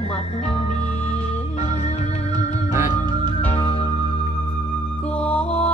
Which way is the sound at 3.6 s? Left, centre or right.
Left.